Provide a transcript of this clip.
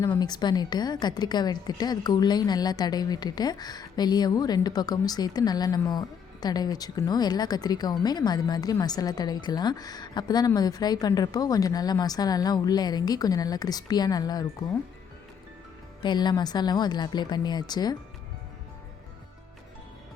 நம்ம மிக்ஸ் பண்ணிவிட்டு கத்திரிக்காவை எடுத்துகிட்டு அதுக்கு உள்ளேயும் நல்லா தடவி விட்டுட்டு வெளியவும் ரெண்டு பக்கமும் சேர்த்து நல்லா நம்ம தடவி வச்சுக்கணும். எல்லா கத்திரிக்காவுமே நம்ம அது மாதிரி மசாலா தடவிக்கலாம். அப்போ தான் நம்ம அதை ஃப்ரை பண்ணுறப்போ கொஞ்சம் நல்லா மசாலாலாம் உள்ளே இறங்கி கொஞ்சம் நல்லா கிறிஸ்பியாக நல்லாயிருக்கும். இப்போ எல்லா மசாலாவும் அதில் அப்ளை பண்ணியாச்சு.